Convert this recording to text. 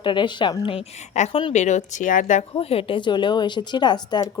সামনেই এখন বেরোচ্ছি। আর দেখো হেঁটে চলেও এসেছি, রাস্তায় আর।